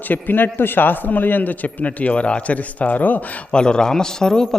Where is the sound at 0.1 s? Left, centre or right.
Left.